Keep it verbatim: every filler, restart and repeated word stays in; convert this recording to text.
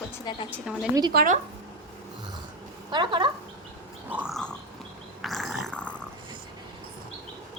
করছে দেখাচ্ছি তোমাদের। মিটি করো করো করো।